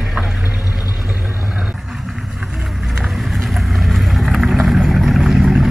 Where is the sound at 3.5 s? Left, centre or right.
Centre.